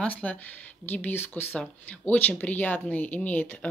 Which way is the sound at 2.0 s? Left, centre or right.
Left.